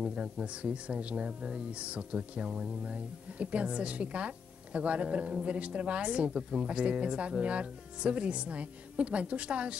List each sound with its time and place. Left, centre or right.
0.0 s speech: centre
2.8 s speech: right